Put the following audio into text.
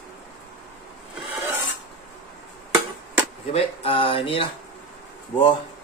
Okey, baik. Inilah buah.